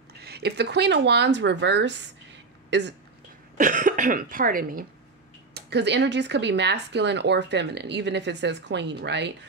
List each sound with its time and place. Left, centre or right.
0.2 s speech: right
3.5 s speech: right